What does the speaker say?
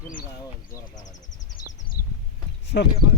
Sir.